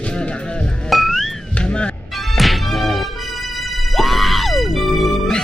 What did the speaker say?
好啦好啦好啦，阿嬷。